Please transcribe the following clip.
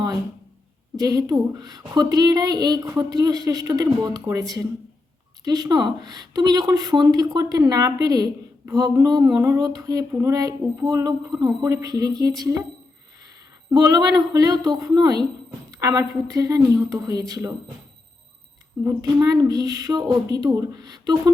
নয়, যেহেতু ক্ষত্রিয়রাই এই ক্ষত্রিয় শ্রেষ্ঠদের বধ করেছেন। কৃষ্ণ, তুমি যখন সন্ধি করতে না পেরে ভগ্ন মনোরথ হয়ে পুনরায় উপলভ্য নগরে ফিরে গিয়েছিলে, বলবান হলেও তখনই আমার পুত্রেরা নিহত হয়েছিল। বুদ্ধিমান ভীষ্ম ও বিদুর তখন।